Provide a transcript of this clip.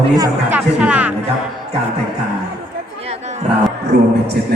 รงนี้สำคัญเช่นเดียวกันนะครับ การแต่งกาย เรารวมเป็นเสร็จ